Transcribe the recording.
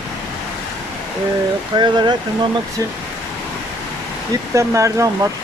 Kayalara tırmanmak için ipten merdiven var.